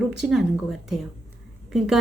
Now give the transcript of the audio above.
외롭지는 않은 것 같아요. 그러니까.